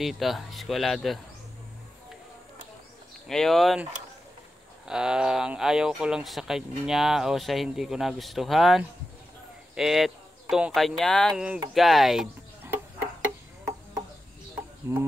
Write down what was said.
Dito, eskwalado. Ngayon, ang ayaw ko lang sa kanya o sa hindi ko nagustuhan, etong kanyang guide.